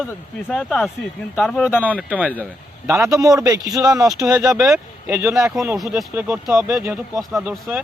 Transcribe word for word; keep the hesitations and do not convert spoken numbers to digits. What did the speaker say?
পিছায় তো আছি, কিন্তু তারপরেও দানা অনেকটা মারি যাবে। দানা তো মরবে, কিছু দানা নষ্ট হয়ে যাবে। এর জন্য এখন ওষুধ স্প্রে করতে হবে, যেহেতু পচনা ধরছে।